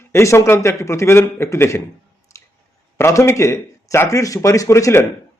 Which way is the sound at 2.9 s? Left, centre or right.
Left.